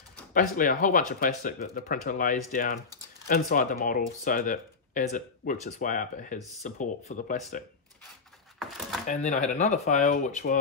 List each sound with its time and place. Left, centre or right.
0.3 s speech: left
8.5 s a sound: centre
9.0 s speech: left